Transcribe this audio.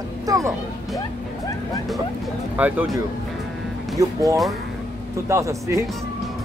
뜨거. I told you, you born 2006.